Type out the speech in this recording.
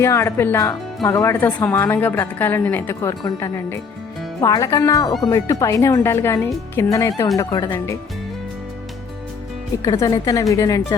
ఆడపిల్ల మగవాడితో సమానంగా బ్రతకాలని నేనైతే కోరుకుంటానండి. వాళ్ళకన్నా ఒక మెట్టు పైనే ఉండాలి కానీ కిందనైతే ఉండకూడదండి. ఇక్కడతోనైతే నా వీడియో నేను.